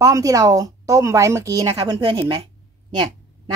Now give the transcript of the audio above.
ป้อมที่เราต้มไว้เมื่อกี้นะคะ เพื่อนๆเห็นไหมเนี่ย